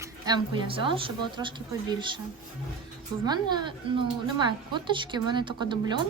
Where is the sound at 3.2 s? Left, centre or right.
Centre.